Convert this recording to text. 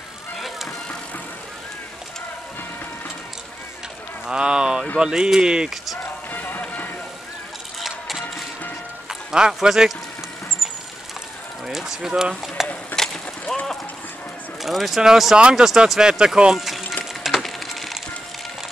Ah, überlegt. Ah, Vorsicht! Und jetzt wieder. Da müsst ihr noch sagen, dass da ein zweiter kommt.